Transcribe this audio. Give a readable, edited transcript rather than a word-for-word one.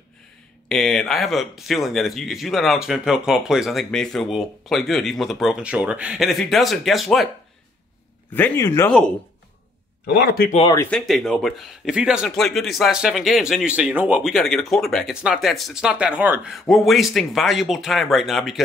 And I have a feeling that if you let Alex Van Pelt call plays, I think Mayfield will play good, even with a broken shoulder. And if he doesn't, guess what? Then you know. A lot of people already think they know, but if he doesn't play good these last 7 games, then you say, you know what, we got to get a quarterback. It's not that hard. We're wasting valuable time right now because